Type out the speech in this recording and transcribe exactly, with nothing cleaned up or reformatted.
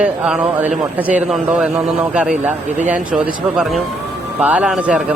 ആണോ അതിൽ മുട്ട ചേരുന്നുണ്ടോ എന്നൊന്നും നമുക്കറിയില്ല. ഇത് ഞാൻ ചോദിച്ചപ്പോൾ പറഞ്ഞു പാലാണ് ചേർക്കുന്നത്.